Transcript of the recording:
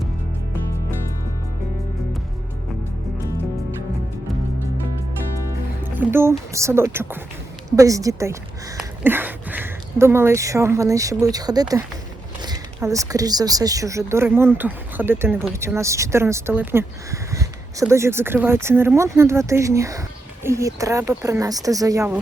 Йду в садочок без дітей. Думали, що вони ще будуть ходити, але, скоріш за все, що вже до ремонту ходити не будуть. У нас 14 липня садочок закривається на ремонт на 2 тижні. І треба принести заяву.